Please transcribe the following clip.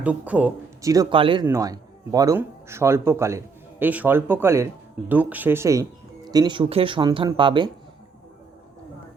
দুঃখ চিরকালের নয়, বরং স্বল্পকালের। এই স্বল্পকালের দুঃখ শেষেই তিনি সুখের সন্ধান পাবে।